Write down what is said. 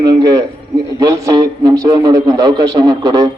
ನನಗೆ ಗೆಲ್ಸಿ ನಿಮ್ ಸೇವೆ ಮಾಡೋಕೆ ಒಂದು ಅವಕಾಶ ಮಾಡಿಕೊಡಿ.